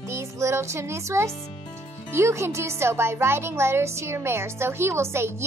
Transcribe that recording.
These little chimney swifts? You can do so by writing letters to your mayor so he will say